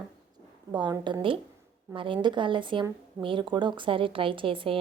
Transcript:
బాగుంటుంది. మరెందుకు ఆలస్యం, మీరు కూడా ఒకసారి ట్రై చేసేయండి.